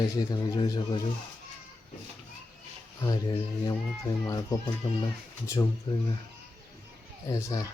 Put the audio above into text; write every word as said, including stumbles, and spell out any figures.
છે, તમે જોઈ શકો છો. આ અહીંયા તમે માર્કો પણ તમને ઝૂમ કરીને એસઆર.